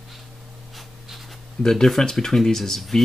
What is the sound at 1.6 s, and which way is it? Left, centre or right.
Speech, centre.